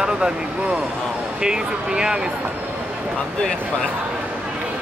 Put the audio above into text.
하러 다니고 개인 쇼핑 해야겠어. 안 되겠어.